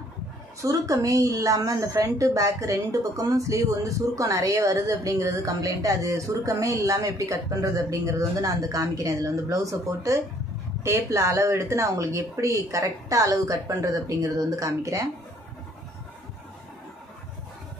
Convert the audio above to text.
சுருக்கமே இல்லாமல் அந்த front back ரெண்டு பக்கமும் ஸ்லீவ் வந்து சுருக்கம் நிறைய வருது அப்படிங்கிறது கம்ப்ளைண்ட்டு. அது சுருக்கமே இல்லாமல் எப்படி கட் பண்ணுறது அப்படிங்கிறது வந்து நான் வந்து காமிக்கிறேன். இதில் வந்து ப்ளவுஸை போட்டு டேப்பில் அளவு எடுத்து நான் உங்களுக்கு எப்படி கரெக்டாக அளவு கட் பண்ணுறது அப்படிங்கிறது வந்து காமிக்கிறேன்.